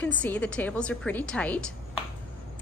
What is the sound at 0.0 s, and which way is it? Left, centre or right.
Speech, centre.